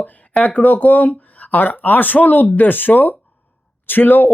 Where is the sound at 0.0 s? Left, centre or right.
Left.